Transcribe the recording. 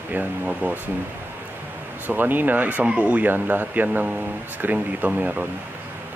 Ayan mga bossing. So kanina, isang buo yan. Lahat yan ng screen dito meron.